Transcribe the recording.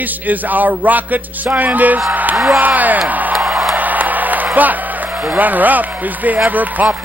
Is our rocket scientist, Ryan. But the runner-up is the ever-popular.